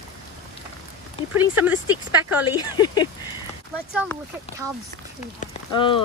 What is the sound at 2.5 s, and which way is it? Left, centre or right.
Speech, centre.